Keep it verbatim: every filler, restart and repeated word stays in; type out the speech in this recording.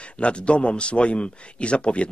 nad domom svojim i zapovjednikom.